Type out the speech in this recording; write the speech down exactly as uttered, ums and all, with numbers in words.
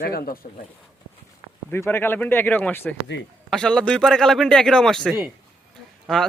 দেখান দর্শক ভাই। দুই পারে কালাপিনটি একই রকম আসছে। জি। মাশাআল্লাহ, দুই পারে কালাপিনটি একই রকম আসছে। জি। আহ,